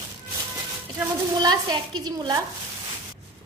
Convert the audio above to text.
এটার মধ্যে মূলা আছে, 1 কেজি মূলা।